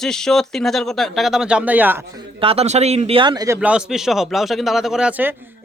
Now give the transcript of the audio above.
2500 3000 টাকা দামের জামদাইয়া কাতান শাড়ি ইন্ডিয়ান, এই যে ব্লাউজ পিস সহ, ব্লাউজটা কিন্তু আলাদা করে আছে।